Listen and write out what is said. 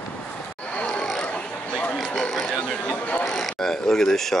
Alright, look at this shot.